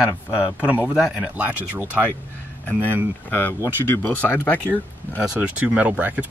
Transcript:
Kind of put them over that, and it latches real tight. And then once you do both sides back here, so there's two metal brackets.